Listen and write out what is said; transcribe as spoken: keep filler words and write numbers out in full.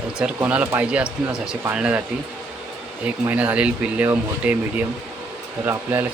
जर कोणाला पाहिजे असतील ना ससे पाळण्यासाठी, एक महिना झालेले पिल्ले व मोठे मीडियम, तर आपल्याला.